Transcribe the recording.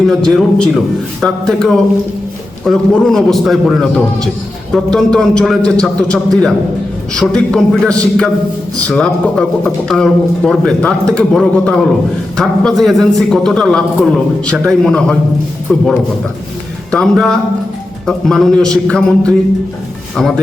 যে রূপ ছিল তার থেকেও করুণ অবস্থায় পরিণত হচ্ছে। প্রত্যন্ত অঞ্চলের যে ছাত্রছাত্রীরা সঠিক কম্পিউটার শিক্ষা লাভ করবে, তার থেকে বড় কথা হলো third party agency কতটা লাভ করলো, সেটাই মনে হয় বড় কথা। তো আমরা মাননীয় শিক্ষামন্ত্রী আমাদের।